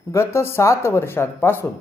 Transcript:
गत 7 वर्षांपासून.